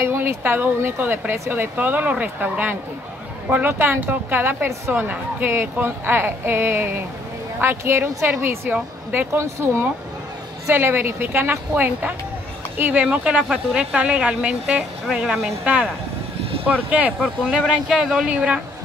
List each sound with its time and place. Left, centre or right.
0.0 s speech: right
4.9 s speech: centre
5.5 s a woman's voice: right
9.4 s a woman's voice: right; by 14.9 s centre
15.0 s a woman's voice: centre
15.6 s speech: centre
17.2 s speech: centre